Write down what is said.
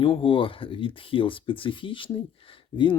Нього відхил специфічний, він